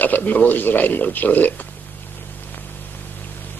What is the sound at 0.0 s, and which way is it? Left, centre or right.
A man's voice, left.